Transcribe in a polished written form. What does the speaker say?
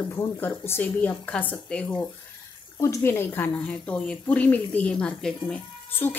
भून कर उसे भी आप खा सकते हो। कुछ भी नहीं खाना है तो ये पूरी मिलती है मार्केट में, सूखी।